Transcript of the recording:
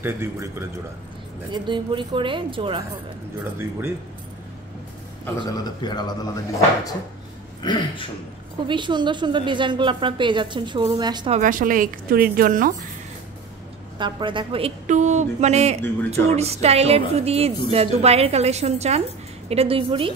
এটা 2 ভরি করে জোড়া। যে 2 ভরি করে জোড়া হবে। জোড়া 2 ভরি, আলাদা আলাদা পেয়ার, আলাদা আলাদা ডিজাইন আছে। সুন্দর, খুবই সুন্দর সুন্দর ডিজাইনগুলো আপনারা পেয়ে যাচ্ছেন। শোরুমে আসতে হবে আসলে এই চুড়ির জন্য। তারপরে দেখো একটু মানে চুড় স্টাইলের যদি দুবাইয়ের কালেকশন চান, এটা 2 ভরি।